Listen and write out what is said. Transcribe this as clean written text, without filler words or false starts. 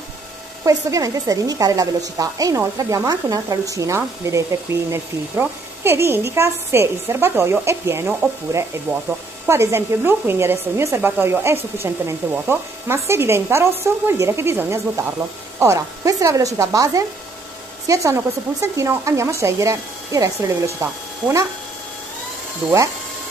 Questo ovviamente sta ad indicare la velocità e inoltre abbiamo anche un'altra lucina, vedete qui nel filtro, che vi indica se il serbatoio è pieno oppure è vuoto. Qua ad esempio è blu, quindi adesso il mio serbatoio è sufficientemente vuoto, ma se diventa rosso vuol dire che bisogna svuotarlo. Ora, questa è la velocità base. Schiacciando questo pulsantino andiamo a scegliere il resto delle velocità. 1, 2,